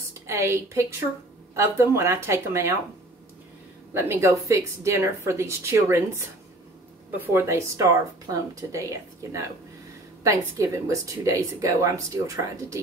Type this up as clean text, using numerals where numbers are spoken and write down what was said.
A picture of them when I take them out. Let me go fix dinner for these childrens before they starve plumb to death, you know. Thanksgiving was 2 days ago. I'm still trying to